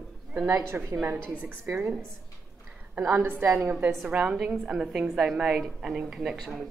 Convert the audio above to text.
The nature of humanity's experience, an understanding of their surroundings and the things they made and in connection with.